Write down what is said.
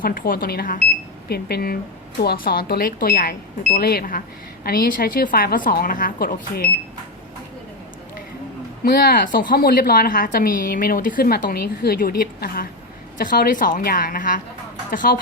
Control ตรงนี้นะคะ เปลี่ยนเป็นตัวอักษรตัวเล็กตัวใหญ่หรือตัวเลขนะคะ อันนี้ใช้ชื่อไฟล์ว่า2นะคะ กดโอเค เมื่อส่งข้อมูลเรียบร้อยนะคะ จะมีเมนูที่ขึ้นมาตรงนี้ก็คือ UDIS นะคะ จะเข้าได้ 2 อย่างนะคะ จะเข้า